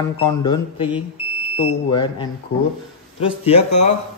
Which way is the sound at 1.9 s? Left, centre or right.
Centre.